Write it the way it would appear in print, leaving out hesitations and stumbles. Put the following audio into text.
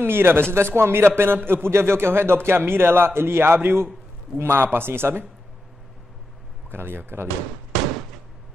Mira, velho. Se eu tivesse com uma mira apenas, eu podia ver o que é ao redor, porque a mira, ele abre o mapa, assim, sabe? O cara ali, o cara ali, ó.